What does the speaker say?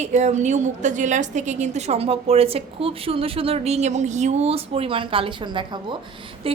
New মুক্তা jewellers থেকে কিন্তু সম্ভব করেছে। খুব সুন্দর সুন্দর রিং এবং হিউজ পরিমাণ কালেকশন দেখাবো। তো।